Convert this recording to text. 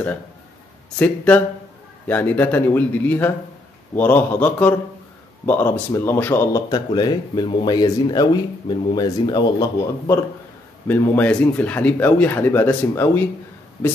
6، يعني ده تاني ولد ليها، وراها ذكر. بقرة بسم الله ما شاء الله بتاكل اهي، من المميزين قوي، من المميزين قوي، الله أكبر، من المميزين في الحليب قوي، حليبها دسم قوي.